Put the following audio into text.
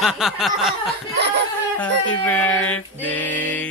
Happy birthday.